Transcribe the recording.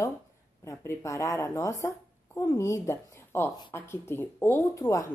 Para preparar a nossa comida. Ó, aqui tem outro armário.